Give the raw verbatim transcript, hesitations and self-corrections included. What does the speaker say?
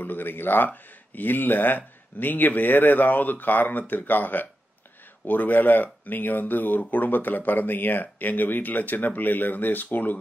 கொள்ளுகிறீங்களா? இல்லை நீங்கள் வேற ஏதாவது காரணத்திற்காக, ஒருவேளை நீங்கள் வந்து ஒரு குடும்பத்தில் பிறந்தீங்க, எங்கள் வீட்டில் சின்ன பிள்ளையிலேருந்தே ஸ்கூலுக்கு